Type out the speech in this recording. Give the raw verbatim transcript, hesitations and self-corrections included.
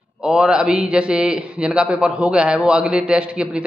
और अभी जैसे जिनका पेपर हो गया है वो अगले टेस्ट की अपनी।